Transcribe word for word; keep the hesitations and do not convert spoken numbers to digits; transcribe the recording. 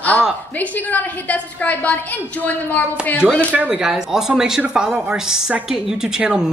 Up. Make sure you go down and hit that subscribe button and join the Marble family. Join the family, guys. Also, make sure to follow our second YouTube channel,